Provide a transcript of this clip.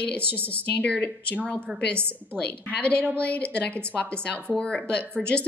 It's just a standard general purpose blade. I have a dado blade that I could swap this out for, but for just